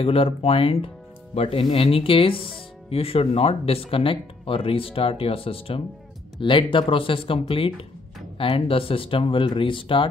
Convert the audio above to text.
Regular point, but in any case, you should not disconnect or restart your system. Let the process complete and the system will restart.